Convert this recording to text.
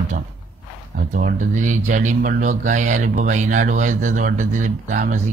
ആ തോട്ടത്തിൽ ഈ ചളിയും വെള്ളമൊക്കെ ആയാൽ ഇപ്പോൾ വയനാട് പോലത്തെ തോട്ടത്തിൽ താമസിക്കാൻ.